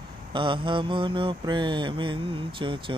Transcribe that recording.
అహమును ప్రేమించుచు.